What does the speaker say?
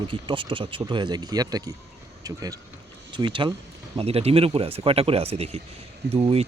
কি টসটসা ছোট হয়ে যায়, ঘিয়ারটা কি চোখের চুইঠাল। মাদিটা ডিমের উপরে আছে, কয়টা করে আছে দেখি, 2।